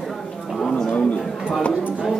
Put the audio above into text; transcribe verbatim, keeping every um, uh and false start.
One and only.